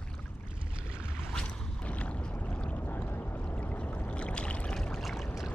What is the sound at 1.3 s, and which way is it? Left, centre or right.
Boat, left.